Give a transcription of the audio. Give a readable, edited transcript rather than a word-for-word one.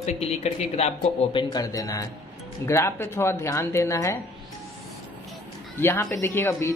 पे क्लिक करके ग्राफ को ओपन कर देना है। ग्राफ पे थोड़ा ध्यान देना है। यहाँ पे देखिएगा बीच।